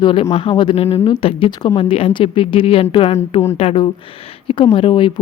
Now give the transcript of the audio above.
మహావదిన నిన్ను తగ్గించుకోమంది అని చెప్పి గిరి అంటూ అంటూ ఉంటాడు. ఇక మరోవైపు.